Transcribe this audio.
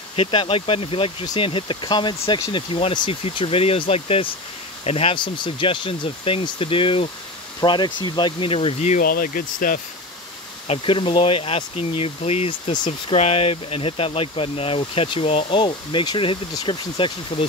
Hit that like button if you like what you're seeing. Hit the comment section if you want to see future videos like this and have some suggestions of things to do, products you'd like me to review, all that good stuff. I'm Cooter Malloy asking you please to subscribe and hit that like button, and I will catch you all. Oh, make sure to hit the description section for those